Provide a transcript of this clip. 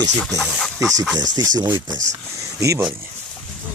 Ty jsi pes, ty jsi pes, ty jsi můj pes. Výborně.